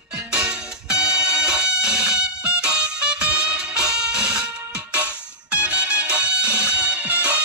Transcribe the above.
(no speech)